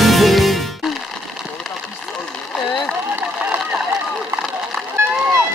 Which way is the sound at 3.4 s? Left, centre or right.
Centre.